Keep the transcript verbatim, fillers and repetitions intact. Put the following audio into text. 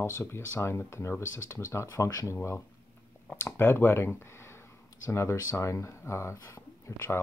Also be a sign that the nervous system is not functioning well. Bedwetting is another sign uh, if your child